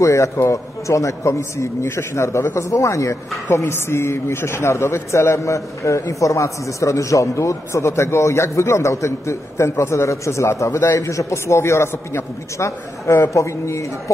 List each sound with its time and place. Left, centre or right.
0.0 s a man's voice: left
3.5 s a man's voice: left